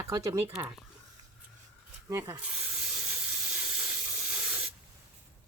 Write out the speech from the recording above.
เขาจะไม่ขาด เนี่ยค่ะ